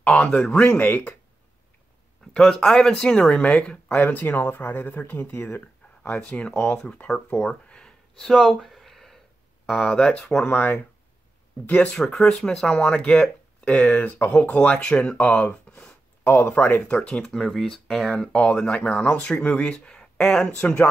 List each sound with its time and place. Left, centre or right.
0.0 s speech: centre
0.7 s speech: left
2.3 s speech: centre
4.0 s speech: left
6.0 s speech: centre
8.5 s a sound: centre
9.7 s speech: centre
10.4 s speech: left
12.0 s speech: centre